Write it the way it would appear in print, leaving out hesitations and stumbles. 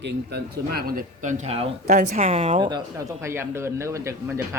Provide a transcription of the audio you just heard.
เก่งตอนส่วนมากมันจะตอนเช้า ตอนเช้า เราต้องพยายามเดินแล้วมันจะคล